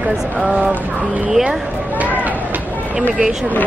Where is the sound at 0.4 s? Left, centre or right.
Right.